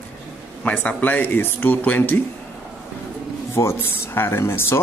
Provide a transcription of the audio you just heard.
My supply is 220 volts RMS. So